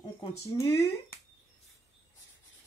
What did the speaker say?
On continue.